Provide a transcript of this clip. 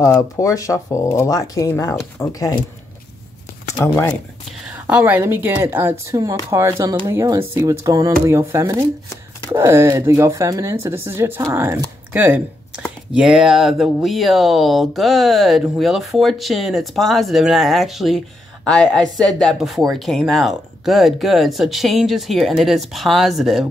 Poor shuffle. A lot came out. Okay. All right. All right. Let me get two more cards on the Leo and see what's going on, Leo feminine. Good. Leo feminine. So this is your time. Good. Yeah, the wheel. Good. Wheel of Fortune. It's positive. And I said that before it came out. Good, good. So change is here and it is positive.